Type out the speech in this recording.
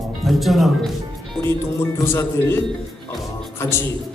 발전하고 우리 동문 교사들 같이.